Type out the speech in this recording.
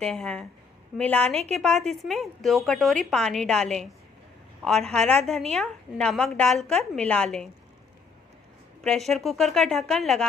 हैं। मिलाने के बाद इसमें 2 कटोरी पानी डालें और हरा धनिया, नमक डालकर मिला लें। प्रेशर कुकर का ढक्कन लगा।